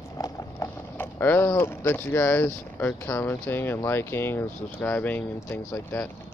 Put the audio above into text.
I really hope that you guys are commenting and liking and subscribing and things like that.